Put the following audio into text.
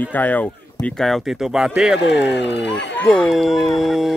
Mikael tentou bater, gol! Gol!